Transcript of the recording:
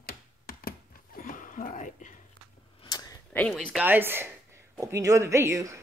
Alright. Anyways, guys, hope you enjoyed the video.